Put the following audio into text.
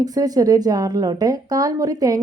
മിക്സിയിൽ ചെറിയ ജാറിലോട്ട് കാൽമുറി തേങ്ങ.